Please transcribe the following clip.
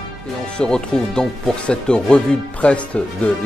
Et on se retrouve donc pour cette revue de presse de